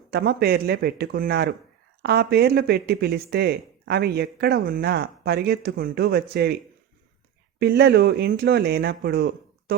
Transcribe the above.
తమ పేర్లే పెట్టుకున్నారు. ఆ పేర్లు పెట్టి పిలిస్తే అవి ఎక్కడ ఉన్నా పరిగెత్తుకుంటూ వచ్చేవి. పిల్లలు ఇంట్లో లేనప్పుడు.